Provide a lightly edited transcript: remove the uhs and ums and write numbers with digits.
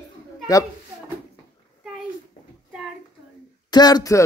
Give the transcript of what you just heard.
Turtle. Turtle.